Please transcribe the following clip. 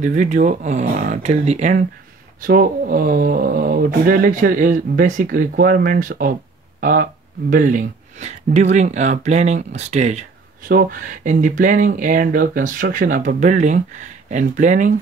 The video till the end. So today lecture is basic requirements of a building during planning stage. So in the planning and construction of a building and planning.